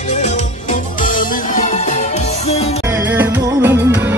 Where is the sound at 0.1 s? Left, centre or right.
Left.